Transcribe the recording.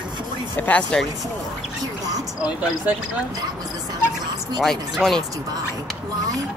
It passed 30. Hear that? Only 30 seconds left? That was the sound of last weekend as it Like 20. passed you by. Why?